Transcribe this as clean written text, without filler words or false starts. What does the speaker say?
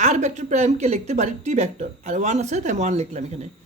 আর vector প্রাইমকে লিখতে পারি টি vector, আর one আছে তাই ওয়ান লিখলাম এখানে।